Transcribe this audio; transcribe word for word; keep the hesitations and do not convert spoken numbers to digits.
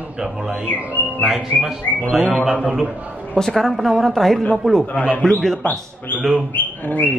Udah mulai naik sih Mas, mulai lima puluh. Oh, sekarang penawaran terakhir lima puluh? Belum dilepas? Belum. Oh.